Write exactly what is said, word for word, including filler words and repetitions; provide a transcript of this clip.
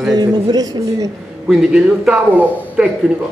Quindi che il tavolo tecnico.